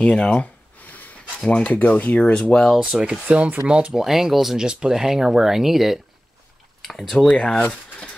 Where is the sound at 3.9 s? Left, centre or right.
Centre.